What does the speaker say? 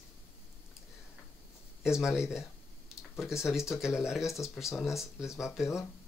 Es mala idea, porque se ha visto que a la larga a estas personas les va peor.